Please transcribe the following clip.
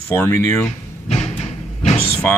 Informing you, which is fine.